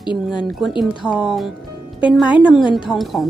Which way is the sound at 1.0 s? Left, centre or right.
Centre.